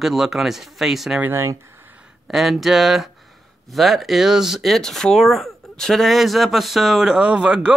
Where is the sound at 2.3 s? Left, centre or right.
Centre.